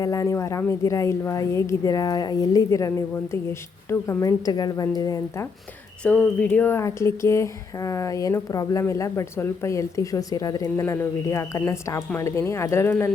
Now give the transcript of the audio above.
ಎಲ್ಲ ನೀವು ಆರಾಮಿದ್ದೀರಾ ಇಲ್ವಾ, ಹೇಗಿದ್ದೀರಾ, ಎಲ್ಲಿದ್ದೀರಾ ನೀವು ಅಂತ ಎಷ್ಟು ಕಮೆಂಟ್ಗಳು ಬಂದಿದೆ ಅಂತ. ಸೊ ವಿಡಿಯೋ ಹಾಕಲಿಕ್ಕೆ ಏನೂ ಪ್ರಾಬ್ಲಮ್ ಇಲ್ಲ, ಬಟ್ ಸ್ವಲ್ಪ ಹೆಲ್ತ್ ಇಶ್ಯೂಸ್ ಇರೋದ್ರಿಂದ ನಾನು ವಿಡಿಯೋ ಹಾಕೋದನ್ನ ಸ್ಟಾಪ್ ಮಾಡಿದ್ದೀನಿ. ಅದರಲ್ಲೂ ನಾನು.